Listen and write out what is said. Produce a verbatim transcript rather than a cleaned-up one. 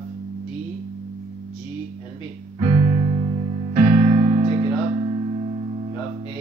D, G, and B. Take it up, you have A.